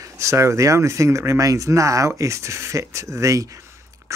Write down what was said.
So the only thing that remains now is to fit the